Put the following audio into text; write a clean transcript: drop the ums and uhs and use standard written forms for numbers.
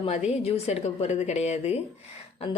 மாதிரி ஜூஸ் எடுக்க போகிறது கிடையாது. அந்த